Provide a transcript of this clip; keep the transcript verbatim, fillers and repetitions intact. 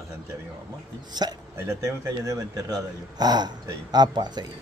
Senté a mi mamá, sí. Sí. Ahí la tengo en Calle Nueva enterrada yo. Ah, Sí. Ah, pues sí.